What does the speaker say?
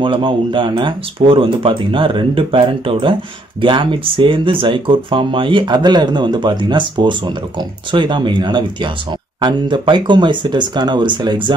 மூலமாக உண்டான ஸ்போர் வந்து பார்த்தீங்கன்னா ரெண்டு பேரண்ட்டோட கேமிட் சேர்ந்து ஜைகோட் ஃபார்ம் ஆகி அதில் இருந்து வந்து பார்த்தீங்கன்னா ஸ்போர்ஸ் வந்திருக்கும். ஸோ இதான் மெயினான வித்தியாசம். அந்த பைகோமைசிட்டஸ்க்கான ஒரு சில